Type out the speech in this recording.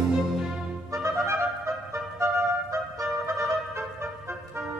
(no speech)